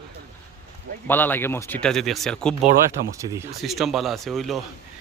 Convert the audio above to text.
ভালা লাগে মসজিদটা যে দেখছি, আর খুব বড় একটা মসজিদ, সিস্টেম ভালা আছে। অইলো।